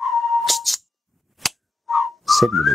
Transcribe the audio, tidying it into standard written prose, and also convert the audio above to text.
سلم.